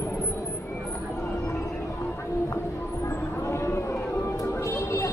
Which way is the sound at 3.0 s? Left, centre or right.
Left.